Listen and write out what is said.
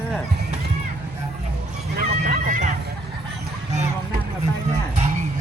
อ มองนั่งมาไปเนี่ย